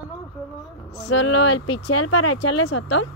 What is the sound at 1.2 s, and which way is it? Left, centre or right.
Speech, left.